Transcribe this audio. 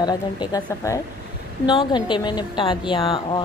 11 घंटे का सफ़र 9 घंटे में निपटा दिया। और।